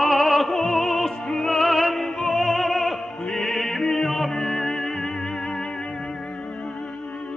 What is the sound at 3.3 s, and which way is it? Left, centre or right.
Music, centre.